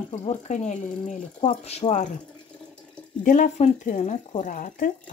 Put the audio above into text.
Pe borcanelele mele cu apșoară de la fântână curată.